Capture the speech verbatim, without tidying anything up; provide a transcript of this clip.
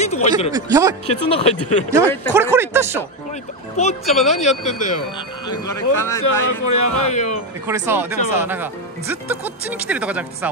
いとこ入ってる。やばい、ケツの中入ってる。やばい、これこれいったっしょ。これいった。ポッチャマ何やってんだよ。これかなり大変。これやばいよ。これさ、でもさ、なんかずっとこっちに来てるとかじゃなくてさ。